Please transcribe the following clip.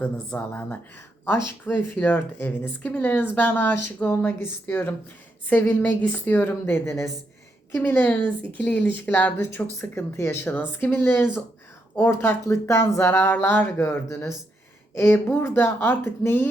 Alanı. Aşk ve flört eviniz. Kimileriniz ben aşık olmak istiyorum, sevilmek istiyorum dediniz. Kimileriniz ikili ilişkilerde çok sıkıntı yaşadınız. Kimileriniz ortaklıktan zararlar gördünüz. Burada artık neyi